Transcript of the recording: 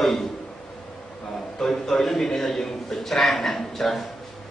យផ្ទុយផ្ទុយហ្នឹងមានន័យថាយើងបញ្ច្រាសណាបញ្ច្រាស។